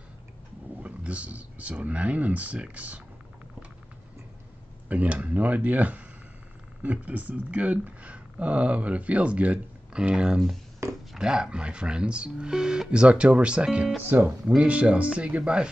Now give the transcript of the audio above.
This is so 9 and 6. Again, no idea if this is good, but it feels good. And that, my friends, is October 2nd. So we shall say goodbye.